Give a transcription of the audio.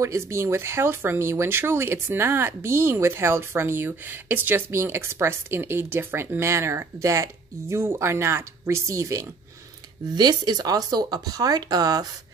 Is being withheld from me, when truly it's not being withheld from you. It's just being expressed in a different manner that you are not receiving. This is also a part of